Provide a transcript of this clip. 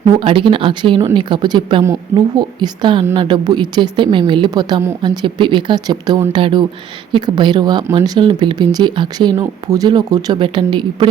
నువ్వు అడిగిన అక్షయను నీకు అప్పచెప్పాము, నువ్వు ఇస్తా అన్న డబ్బు ఇచ్చేస్తే మేము వెళ్ళిపోతాము అని చెప్పి వికాస్ చెప్తూ ఉంటాడు. ఇక భైరవ మనుషులను పిలిపించి అక్షయను పూజలో కూర్చోబెట్టండి, ఇప్పుడే.